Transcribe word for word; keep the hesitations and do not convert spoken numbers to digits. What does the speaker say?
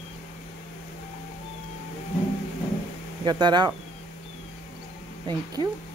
You got that out? Thank you.